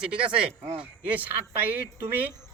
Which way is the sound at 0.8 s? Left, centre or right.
Right.